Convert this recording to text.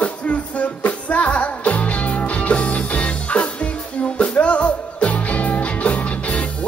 To subside. I think you know.